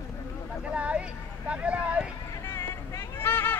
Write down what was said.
Sáquela ahí, sáquela ahí.